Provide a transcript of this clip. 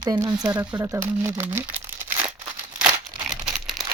ಮತ್ತು ಇನ್ನೊಂದು ಸರ ಕೂಡ ತೊಗೊಂಡಿದ್ದೀನಿ.